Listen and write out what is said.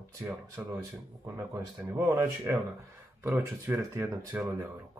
Cijelu, sad ovisi na kojem ste nivou, znači evo ga, prvo ću odsvirati jednu cijelu lijevu ruku.